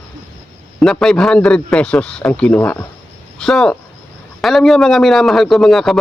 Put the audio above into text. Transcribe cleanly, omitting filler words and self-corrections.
Na 500 pesos ang kinuha. So, alam niyo mga minamahal ko mga kababayan,